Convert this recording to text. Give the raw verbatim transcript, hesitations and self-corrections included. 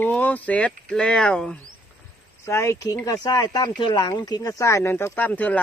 เสร็จแล้ว ใส่ขิงกระส่ายตั้มเธอหลังขิงกระส่ายนั่นต้องตั้มเธอหลัง.